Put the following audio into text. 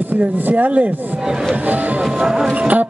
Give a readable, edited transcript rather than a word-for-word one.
Presidenciales. A